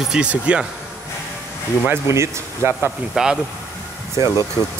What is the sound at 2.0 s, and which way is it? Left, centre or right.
Speech, right.